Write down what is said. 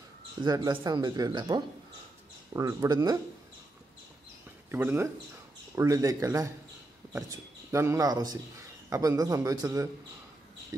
Z less than 1/3 അല്ലേ? അപ്പോൾ ഇവിടുന്ന് ഉള്ളിലേക്കല്ലേ വരച്ചു. ഇതാണ് നമ്മൾ ROC. അപ്പോൾ എന്താ സംഭവിച്ചത്?